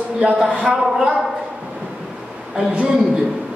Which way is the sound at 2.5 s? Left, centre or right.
Centre.